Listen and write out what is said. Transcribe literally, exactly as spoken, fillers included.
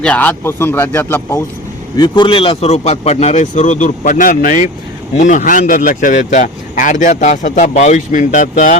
आजपासून राज्यातला पाऊस विखुरलेला स्वरूपात पडणार आहे, सर्वदूर पडणार नाही, म्हणून हा अंदाज लक्षात घ्यायचा. अर्ध्या तासाचा, बावीस मिनिटाचा.